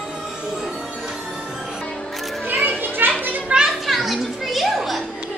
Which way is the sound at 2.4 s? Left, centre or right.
Right.